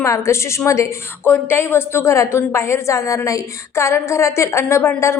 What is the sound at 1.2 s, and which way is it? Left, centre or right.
Speech, left.